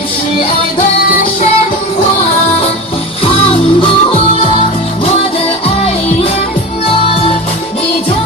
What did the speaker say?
是爱的神话，唐古拉，我的爱人啊，你就。